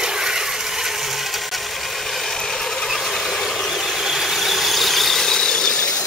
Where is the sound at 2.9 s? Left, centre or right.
Centre; by 5.8 s left.